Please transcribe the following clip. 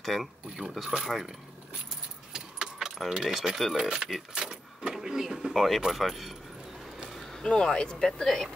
10? Oh, yo, that's quite high. I really expected like 8. Really? Or 8.5. No, it's better than 8.